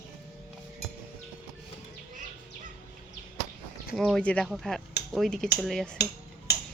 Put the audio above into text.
ওই যে দেখো, ওই দিকে চলে গেছে।